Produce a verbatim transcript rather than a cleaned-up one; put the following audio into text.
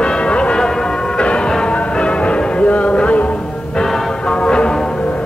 Light up your life.